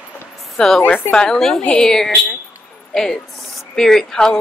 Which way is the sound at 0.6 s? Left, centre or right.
Centre.